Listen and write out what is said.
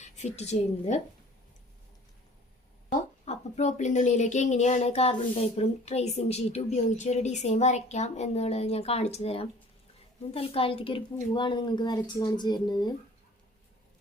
Fit ചെയ്യുന്നത്. അപ്പോൾ പ്രോപ്ലിൻ തുണിയിലേക്ക് എങ്ങനെയാണ് കാർബൺ പേപ്പറും ട്രേസിങ് ഷീറ്റും ഉപയോഗിച്ച് ഒരു ഡിസൈൻ വരയ്ക്കാം എന്നുള്ളത് ഞാൻ കാണിച്ചു തരാം. ഞാൻ തൽക്കാലത്തേക്ക് ഒരു പൂവാണ് നിങ്ങൾക്ക് വരച്ച് കാണിച്ചു തരുന്നത്.